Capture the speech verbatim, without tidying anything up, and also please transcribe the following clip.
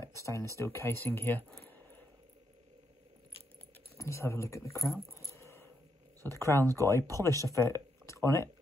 Stainless steel casing here. Let's have a look at the crown. So the crown's got a polished effect on it.